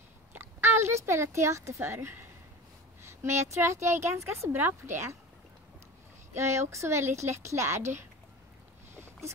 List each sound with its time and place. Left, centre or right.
0.3 s speech: right
6.3 s speech: right
8.9 s a sound: right